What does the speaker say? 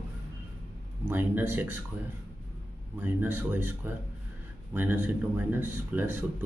Minus x square minus y square, minus into minus plus 2.